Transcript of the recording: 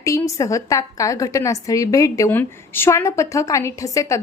टीमसह तात्काळ घटनास्थळी भेट देऊन श्वानपथक आणि ठसे.